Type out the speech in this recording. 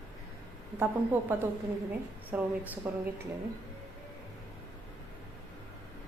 आता आपण टोपात ओतून घेऊया, सर्व मिक्स करून घेतलेले.